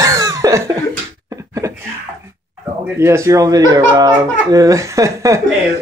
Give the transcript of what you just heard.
Yes, you're on video, Rob. Hey,